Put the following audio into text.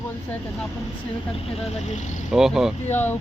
आहे, त्यांना आपण सेवेकरी करायला लागेल. हो हो. ते.